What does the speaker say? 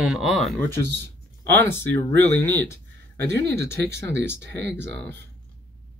On, which is honestly really neat. I do need to take some of these tags off.